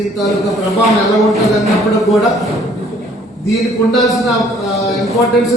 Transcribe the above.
దీని తాలూకా ప్రభావం ఎలా ఉంటుంది అన్నప్పుడు కూడా దీనికి ఉండాల్సిన ఇంపార్టెన్స్.